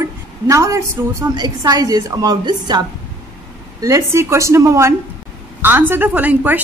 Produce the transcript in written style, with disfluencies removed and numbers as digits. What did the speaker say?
Now let's do some exercises about this chapter. Let's see question number 1. Answer the following question.